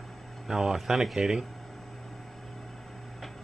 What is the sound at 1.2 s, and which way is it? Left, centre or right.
Speech, right.